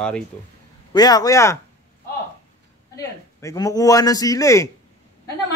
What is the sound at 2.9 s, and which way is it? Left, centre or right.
A man's voice, centre.